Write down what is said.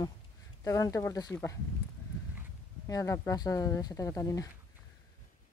Está con participa. Mira la plaza de Santa Catalina.